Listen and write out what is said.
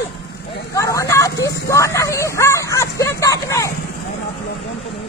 Corona किसको नहीं है आज के डेट में?